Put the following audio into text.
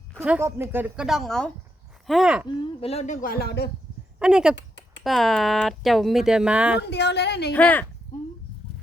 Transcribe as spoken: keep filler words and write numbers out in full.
คือกบนี่ก็กระดองเอา ฮะ อืมไปเริ่มดึงกว่าเราเด้อ อันนี้ก็ปาดเจ้ามีแต่มา รุ่นเดียวเลยนะนี่ ฮะ อืม